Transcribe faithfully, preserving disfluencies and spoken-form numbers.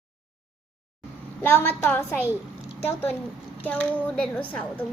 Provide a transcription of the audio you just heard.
เรามาต่อใส่เจ้าตัวเจ้าไดโนเสาร์ตรง